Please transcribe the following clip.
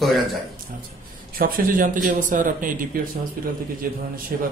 হয়ে যায়। আচ্ছা, সবশেষে জানতে চাইবো স্যার, আপনি এই ডিপিআরসি হসপিটাল থেকে যে ধরনের সেবা